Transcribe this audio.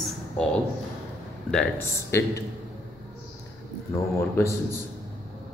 All. That's it. No more questions.